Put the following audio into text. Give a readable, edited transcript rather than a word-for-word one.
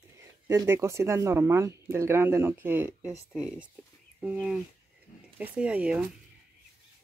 Del de cocina normal, del grande, no que este ya lleva.